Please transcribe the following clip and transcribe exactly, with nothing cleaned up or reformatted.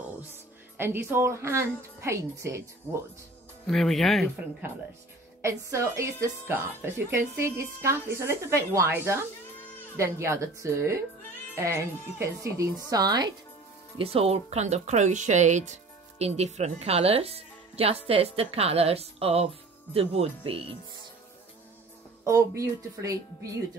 And it's all hand painted wood. There we go. Different colours. And so is the scarf. As you can see, this scarf is a little bit wider than the other two. And you can see the inside. It's all kind of crocheted in different colours, just as the colours of the wood beads. All beautifully, beautifully.